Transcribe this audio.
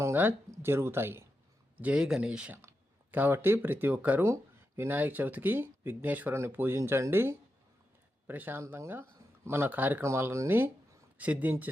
జరుగుతాయి. జై గణేష. కాబట్టి ప్రతి ఒక్కరూ వినాయక చవితికి విఘ్నేశ్వరుని పూజించండి. ప్రశాంతంగా మన కార్యక్రమాలన్నీ సిద్ధించి.